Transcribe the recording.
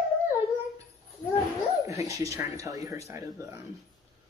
I think she's trying to tell you her side of the.